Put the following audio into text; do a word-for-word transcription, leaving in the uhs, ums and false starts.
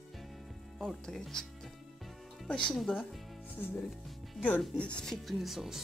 Ortaya çıktı. Başında sizlere görmeniz, fikriniz olsun.